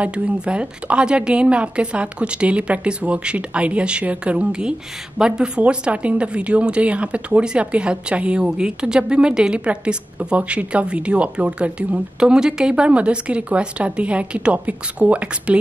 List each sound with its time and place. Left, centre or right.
0.0 s a woman's voice: right
12.2 s a woman's voice: centre